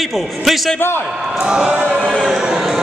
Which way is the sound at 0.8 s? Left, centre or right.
Left.